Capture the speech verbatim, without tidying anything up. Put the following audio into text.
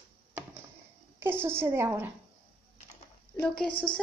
¿Qué sucede ahora? Lo que sucede